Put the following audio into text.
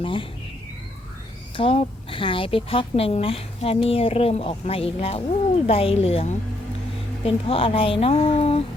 ไหม เขาหายไปพักหนึ่งนะ แล้วนี่เริ่มออกมาอีกแล้วอู้ใบเหลือง เป็นเพราะอะไรเนาะ?